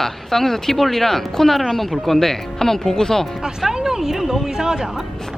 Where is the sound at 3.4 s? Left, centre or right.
Centre.